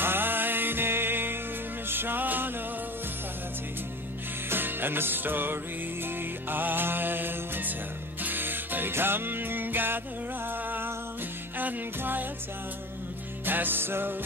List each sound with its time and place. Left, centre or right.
0.0 s music: right
4.5 s music: right
11.5 s music: right
13.5 s music: right